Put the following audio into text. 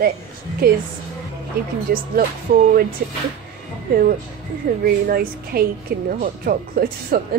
Because you can just look forward to a really nice cake and a hot chocolate or something.